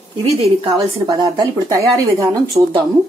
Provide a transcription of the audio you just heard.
ఇవి దీనికి కావలసిన పదార్థాలు. ఇప్పుడు తయారీ విధానం చూద్దాము.